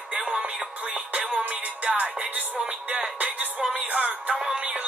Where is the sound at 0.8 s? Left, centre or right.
Right.